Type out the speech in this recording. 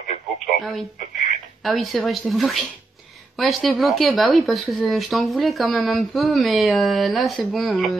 Facebook. Ah oui. Ah oui, c'est vrai, je t'ai bloqué. Ouais, je t'ai bloqué. Bah oui, parce que je t'en voulais quand même un peu, mais là, c'est bon.